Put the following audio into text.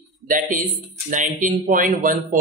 that is 19.14